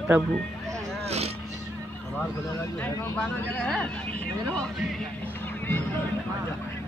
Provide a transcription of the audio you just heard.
प्रभु।